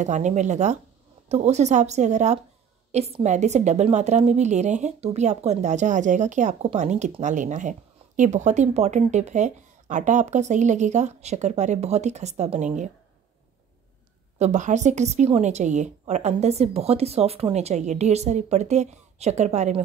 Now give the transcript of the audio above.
लगाने में लगा। तो उस हिसाब से अगर आप इस मैदे से डबल मात्रा में भी ले रहे हैं तो भी आपको अंदाज़ा आ जाएगा कि आपको पानी कितना लेना है। ये बहुत ही इंपॉर्टेंट टिप है। आटा आपका सही लगेगा, शक्करपारे बहुत ही खस्ता बनेंगे। तो बाहर से क्रिस्पी होने चाहिए और अंदर से बहुत ही सॉफ्ट होने चाहिए। ढेर सारी परतें शक्करपारे में।